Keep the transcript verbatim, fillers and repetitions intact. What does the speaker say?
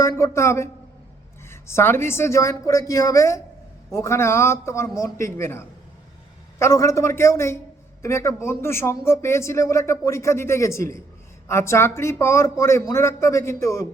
Join করতে হবে। সার্ভিসে জয়েন করে কি হবে? ওখানে আর তোমার মন টিকবে না, কারণ ওখানে তোমার কেউ নেই। তুমি একটা বন্ধু সঙ্গ পেয়েছিলে বলে একটা পরীক্ষা দিতে গেছিলে। আর চাকরি পাওয়ার পরে মনে রাখতে হবে কিন্তু।